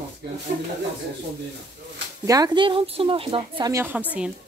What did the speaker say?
كان 1 مليون 400 soldينا. كاع راك دايرهم بسومه وحده 950.